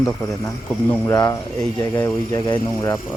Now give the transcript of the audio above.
করে না, খুব নোংরা, এই জায়গায় ওই জায়গায় নোংরা।